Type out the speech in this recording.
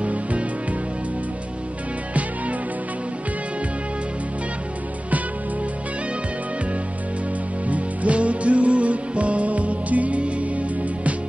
We go to a party.